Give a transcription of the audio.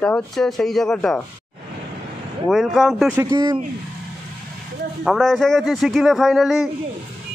এটা হচ্ছে সেই জায়গাটা। Welcome to Sikkim. আমরা এসে গেছি সিকিমে ফাইনালি।